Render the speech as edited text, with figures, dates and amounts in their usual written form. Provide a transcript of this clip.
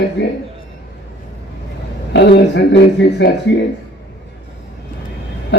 आम्हा सगळ्यांचे साथी आहेत.